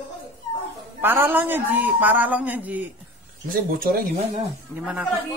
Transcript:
Paralonnya Ji, paralonnya Ji. Maksudnya bocornya gimana? Gimana aku?